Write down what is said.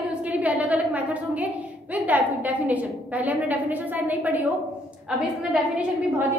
उसके लिए भी अलग अलग मेथड्स होंगे विद डेफिनेशन। पहले हमने डेफिनेशन शायद नहीं पढ़ी हो, अभी इसमें डेफिनेशन भी बहुत ही।